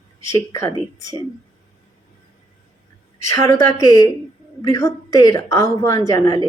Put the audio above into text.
শিক্ষা দিচ্ছেন। সারদাকে বৃহত্তের আহ্বান জানালেন।